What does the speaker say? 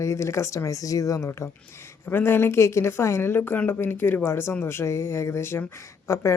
രീതിയിൽ കസ്റ്റമൈസ് ചെയ്ത് തന്നു കേട്ടോ. അപ്പോൾ എന്തായാലും കേക്കിന്റെ ഫൈനൽ ലുക്ക് കണ്ടപ്പോൾ എനിക്ക് ഒരുപാട് സന്തോഷമായി. ഏകദേശം പപ്പയുടെ.